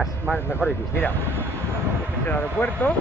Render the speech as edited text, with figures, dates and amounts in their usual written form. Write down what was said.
Mejores vistas. Mira, este es el aeropuerto.